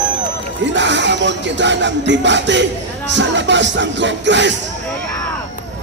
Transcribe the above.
Hinahamon kita ng debate sa labas ng Congress.